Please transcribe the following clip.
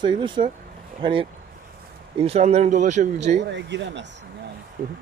Sayılırsa hani insanların dolaşabileceği. Oraya giremezsin yani.